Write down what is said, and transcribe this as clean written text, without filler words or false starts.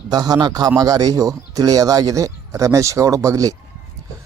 ದಹನ ಕಾಮಗಾರಿಯು ತಿಳಿಯದಾಗಿದೆ. ರಮೇಶ್ ಗೌಡ ಬಗ್ಲಿ.